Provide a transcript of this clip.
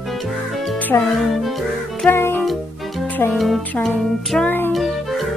Train, train, train, train, train.